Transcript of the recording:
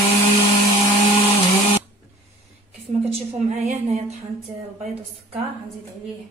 كيف ما كتشوفوا معايا هنايا طحنت البيض والسكر، غنزيد عليه.